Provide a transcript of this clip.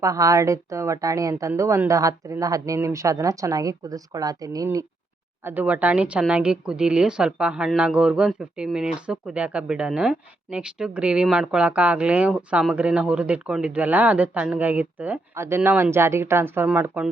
ಹಾರ್ಡಿತ್ತು ವಟಾಣಿ ಅಂತಂದು ಒಂದು 10ರಿಂದ 15 ನಿಮಿಷ ಅದನ್ನು ಚೆನ್ನಾಗಿ ಕುದಿಸ್ಕೊಳತ್ತೀನಿ. ಅದು ವಟಾಣಿ ಚೆನ್ನಾಗಿ ಕುದೀಲಿ, ಸ್ವಲ್ಪ ಹಣ್ಣಾಗೋವರೆಗೂ ಒಂದು 15 ಮಿನಿಟ್ಸು ಕುದಿಯಾಕ ಬಿಡೋಣ. ನೆಕ್ಸ್ಟು ಗ್ರೇವಿ ಮಾಡ್ಕೊಳಕ್ಕೆ ಆಗಲೇ ಸಾಮಗ್ರಿನ ಹುರಿದಿಟ್ಕೊಂಡಿದ್ವಲ್ಲ, ಅದು ತಣ್ಣಗಾಗಿತ್ತು. ಅದನ್ನು ಒಂದು ಜಾರಿಗೆ ಟ್ರಾನ್ಸ್ಫರ್ ಮಾಡಿಕೊಂಡು.